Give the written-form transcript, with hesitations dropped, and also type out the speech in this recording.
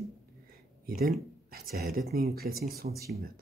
إذا حتى هذا 32 سنتيمتر.